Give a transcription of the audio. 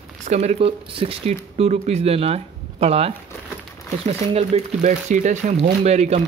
इसका मेरे को 62 रुपीज़ देना है पड़ा है। इसमें सिंगल बेड की बेडशीट है, सेम होमबेरी।